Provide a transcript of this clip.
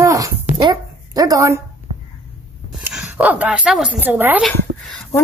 Oh, they're gone. Oh gosh, that wasn't so bad.